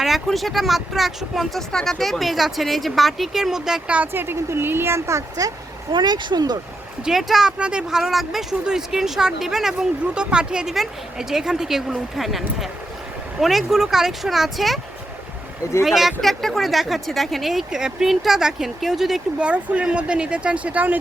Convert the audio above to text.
আর এখন সেটা মাত্র 150 টাকাতে পেয়ে যাচ্ছেন। এই যে বাটিকের মধ্যে একটা আছে, এটা কিন্তু লিলিয়ান থাকছে, অনেক সুন্দর। যেটা আপনাদের ভালো লাগবে শুধু স্ক্রিনশট দিবেন এবং দ্রুত পাঠিয়ে দিবেন। এই যে এখান থেকে এগুলো উঠায় নেন ভাইয়া, অনেকগুলো কালেকশন আছে। ভাইয়া একটা একটা করে দেখাচ্ছে। দেখেন এই প্রিন্টটা দেখেন, কেউ যদি একটু বড় ফুলের মধ্যে নিতে চান সেটাও নিতে।